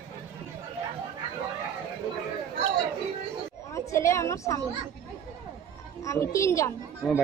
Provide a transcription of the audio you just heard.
আমার ছেলে, আমার স্বামী, আমি তিনজন।